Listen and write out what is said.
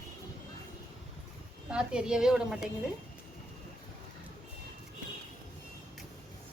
காற்று எரியவே விட மாட்டேங்குது.